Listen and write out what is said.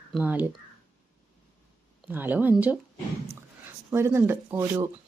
നാലോ അഞ്ചോ വരുന്നുണ്ട് ഓരോ.